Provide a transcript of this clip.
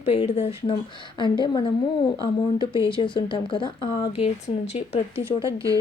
Paid దర్శనం అంటే మనము అమౌంట్ పే చేస్తుంటాం కదా, ఆ గేట్స్ నుంచి ప్రతి చోట.